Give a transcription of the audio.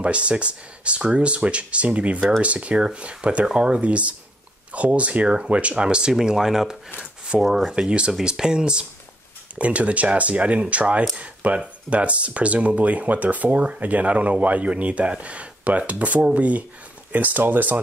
By 6 screws, which seem to be very secure, but there are these holes here, which I'm assuming line up for the use of these pins into the chassis. I didn't try, but that's presumably what they're for. Again, I don't know why you would need that. But before we install this onto